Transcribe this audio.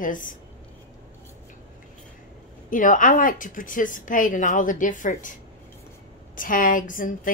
Because, you know, I like to participate in all the different tags and